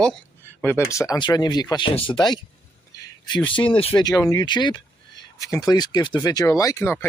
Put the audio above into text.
We'll be able to answer any of your questions today. If you've seen this video on YouTube, if you can please give the video a like and our